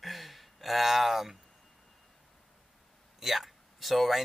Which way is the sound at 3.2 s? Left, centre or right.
Centre.